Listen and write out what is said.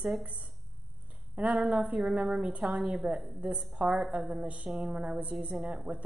And I don't know if you remember me telling you, but this part of the machine, when I was using it with